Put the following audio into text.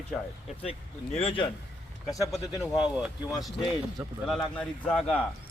आहेत. याचं एक नियोजन कशा पद्धतीने व्हावं किंवा स्टेज, त्याला लागणारी जागा.